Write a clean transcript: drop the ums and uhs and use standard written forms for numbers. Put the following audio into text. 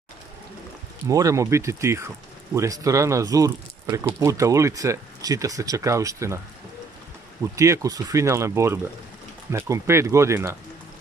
Moramo biti tiho. U restoranu Azur preko puta ulice čita se čakavština. U tijeku su finalne borbe. Nakon 5 godina.